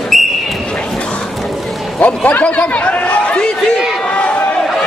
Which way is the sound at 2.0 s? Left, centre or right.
Left.